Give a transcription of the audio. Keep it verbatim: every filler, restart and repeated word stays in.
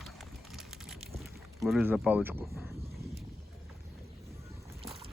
Бери за паличку.